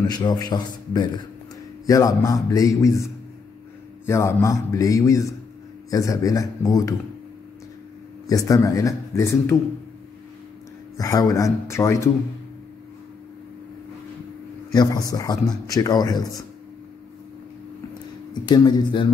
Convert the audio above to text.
إشراف شخص بالغ. يلعب مع play with، يلعب مع play with. يذهب إلى go to. يستمع إلى listen to. يحاول أن try to. يفحص صحتنا check our health. الكلمة دي بتتقال.